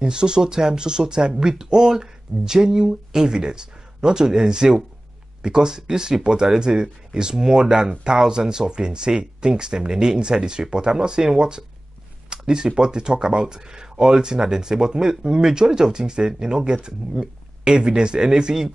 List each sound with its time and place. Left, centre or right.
0.0 s speech: right